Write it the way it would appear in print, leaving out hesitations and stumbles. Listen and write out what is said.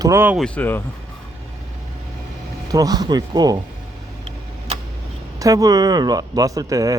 돌아가고 있어요. 돌아가고 있고, 탭을 놨을 때.